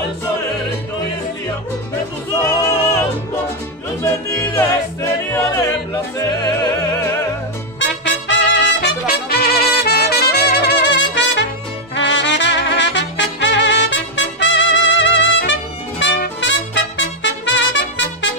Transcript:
El solito y el día de tus ojos, Dios bendiga este día de placer.